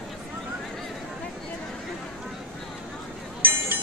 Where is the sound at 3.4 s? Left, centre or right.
Right.